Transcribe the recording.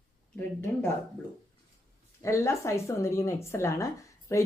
റെഡും dark blue. എല്ലാ സൈസും വന്നിരിക്കുന്ന എക്സൽ ആണ്. റേറ്റ്.